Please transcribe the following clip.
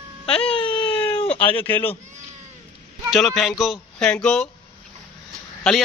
आ जाओ खेलो, चलो फेंको फेंको। अली।